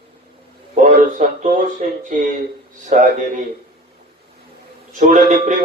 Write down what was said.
వారు సంతోషించి సాగిరి. చూడండి ప్రియ.